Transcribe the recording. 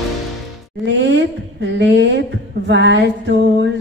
Lép, lép, váltó.